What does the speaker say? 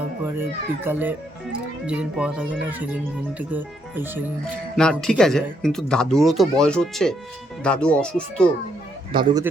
তারপরে বিকালে যেদিন পড়া থাকে না সেদিন ঘুম থেকে ওই সেদিন না ঠিক আছে, কিন্তু দাদুরও তো বয়স হচ্ছে, দাদু অসুস্থ, দাদুকে তো।